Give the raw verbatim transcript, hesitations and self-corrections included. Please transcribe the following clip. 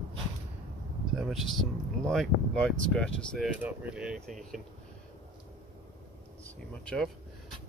Damage, just some light, light scratches there, not really anything you can see much of.